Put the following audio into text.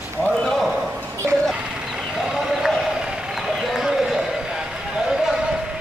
और उठाओ।